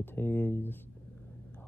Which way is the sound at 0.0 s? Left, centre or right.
Centre.